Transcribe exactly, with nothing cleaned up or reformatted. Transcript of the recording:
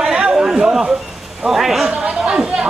ได้